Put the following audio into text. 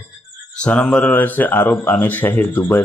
6 নম্বরে রয়েছে আরব আমিরশাহির দুবাই।